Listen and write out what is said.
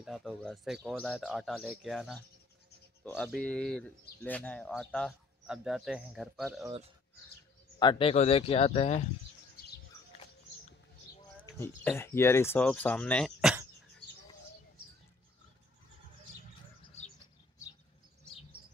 था तो घर से कॉल आया तो आटा लेके आना, तो अभी लेना है आटा। अब जाते हैं घर पर और आटे को दे के आते हैं। ये रही शॉप सामने।